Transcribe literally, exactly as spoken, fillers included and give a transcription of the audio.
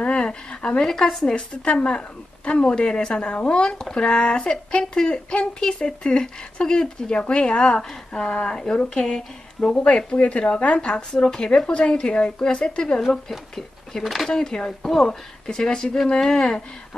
America's Next Top, Top Model에서 나온 브라 세, 팬트, 팬티 세트 소개해드리려고 해요. 아, 요렇게 로고가 예쁘게 들어간 박스로 개별 포장이 되어 있고요. 세트별로 배, 개, 개별 포장이 되어 있고, 제가 지금은